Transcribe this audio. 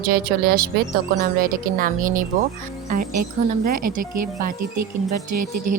চলে আসবে, তখন আমরা এটাকে নামিয়ে নিব। আর এখন আমরা এটাকে বাটিতে কিংবা ট্রেতে ঢেলে।